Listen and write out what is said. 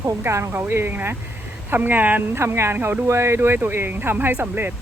โครงการของเขาเองนะ ทำงานเขาด้วยตัวเองทำให้สำเร็จ